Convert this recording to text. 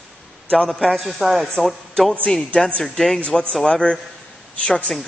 Down the passenger side, I don't see any dents or dings whatsoever. This truck's in